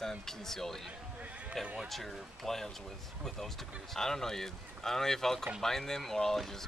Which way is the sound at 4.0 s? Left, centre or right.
Centre.